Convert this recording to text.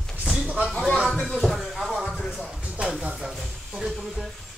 きちんとカット。顎上がってるぞ、光。顎上がってるさ。痛い痛い痛い。時計止めて。